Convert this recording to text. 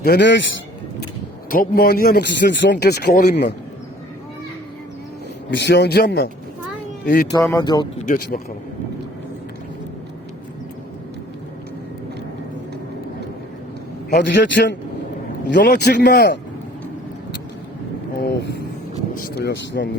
Deniz. Top mu oynuyor yoksa seni son kez kovalayayım mı? Bir şey oynayacak mı? Hayır. İyi tamam hadi geç bakalım. Hadi geçin. Yola çıkma. Of. Usta yaşlandı.